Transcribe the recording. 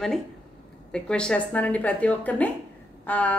అని రిక్వెస్ట్ చేస్తున్నానండి ప్రతి ఒక్కరిని.